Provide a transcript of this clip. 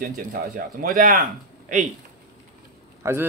先检查一下，怎么会这样？哎，还是。